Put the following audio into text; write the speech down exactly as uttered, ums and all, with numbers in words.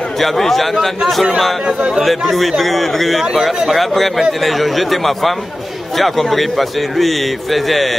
Tu as vu, j'ai entendu seulement les bruits, bruits, bruits. Par, par après, maintenant, ils ont jeté ma femme. Tu as compris, parce que lui, il faisait.